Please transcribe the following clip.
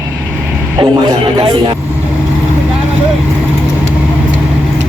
ลงมาจากอากาศยาน